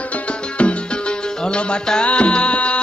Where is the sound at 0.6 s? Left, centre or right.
Left.